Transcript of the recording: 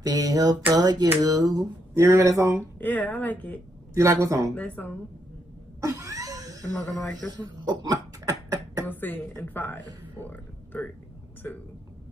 Feel for you. You remember that song? Yeah, I like it. You like what song? That song. Am I gonna like this one? Oh my God. We'll see in 5, 4, 3, 2.